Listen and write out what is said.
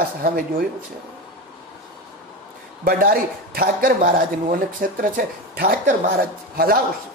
સામે જોયું છે. ભંડારી ઠાકર મહારાજનું અન્નક્ષેત્ર છે, ઠાકર મહારાજ હલાવશે.